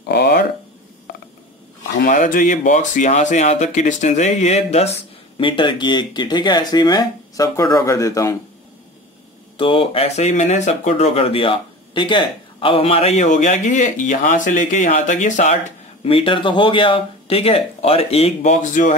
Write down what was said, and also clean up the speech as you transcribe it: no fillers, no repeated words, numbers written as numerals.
और हमारा जो ये बॉक्स यहां से यहां तक की डिस्टेंस है ये 10 मीटर की एक की, ठीक है। ऐसे ही मैं सबको ड्रॉ कर देता हूं। तो ऐसे ही मैंने सबको ड्रॉ कर दिया, ठीक है। अब हमारा ये हो गया कि यहां से लेके यहां तक ये 60 मीटर तो हो गया, ठीक है। और एक बॉक्स जो